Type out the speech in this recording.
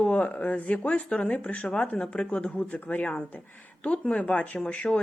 З якої сторони пришивати, наприклад, гудзик варіанти. Тут ми бачимо, що